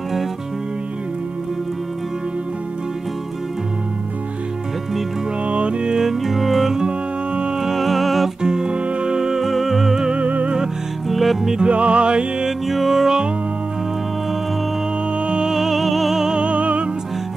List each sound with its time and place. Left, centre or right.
5.5 s music: right
6.2 s music: centre
6.9 s music: right
7.7 s music: centre
8.4 s music: right
9.4 s music: centre
10.1 s music: right
11.1 s music: centre
11.6 s music: right
12.4 s music: centre
15.4 s music: centre
16.3 s music: right